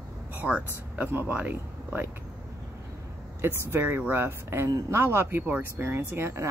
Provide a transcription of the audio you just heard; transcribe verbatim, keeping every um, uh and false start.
part of my body. Like, it's very rough, and not a lot of people are experiencing it. And